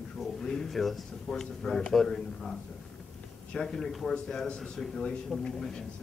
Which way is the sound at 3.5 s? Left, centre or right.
Centre.